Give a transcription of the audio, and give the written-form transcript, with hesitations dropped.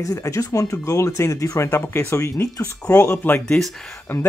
I just want to go, let's say, in a different tab. Okay, so you need to scroll up like this, and